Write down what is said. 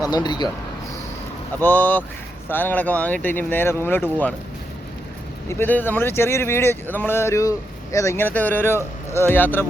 വന്നുകൊണ്ടിരിക്കുകയാണ്. അപ്പോൾ സാധനങ്ങളൊക്കെ വാങ്ങിയിട്ട് ഇനി നേരെ റൂമിലോട്ട് പോവാണ്. ഇപ്പോൾ ഇത് നമ്മളൊരു ചെറിയൊരു വീഡിയോ, നമ്മളൊരു ഏതാ ഇങ്ങനത്തെ ഓരോരോ യാത്ര.